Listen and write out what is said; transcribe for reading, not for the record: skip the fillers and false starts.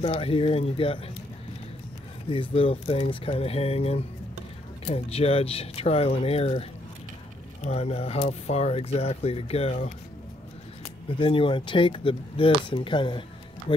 About here, and you got these little things kind of hanging. Kind of judge, trial and error on how far exactly to go. But then you want to take this and kind of, what